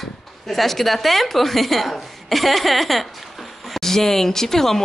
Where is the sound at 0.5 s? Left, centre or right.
Centre.